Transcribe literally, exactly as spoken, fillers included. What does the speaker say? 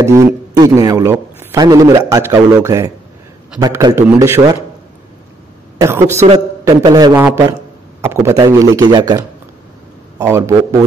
दिन एक नया व्लॉग। फाइनली मेरा आज का व्लॉग है भटकल टू मुंडेश्वर। एक खूबसूरत टेम्पल है वहाँ पर, आपको बताएंगे लेके जाकर, और बहुत।